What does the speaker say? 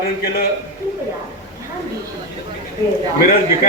केलं. मिरज.